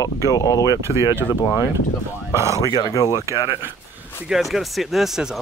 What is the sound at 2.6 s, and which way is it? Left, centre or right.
Speech, left.